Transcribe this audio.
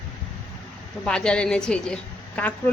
তো বাজার এনেছে এই যে কাঁকরোল।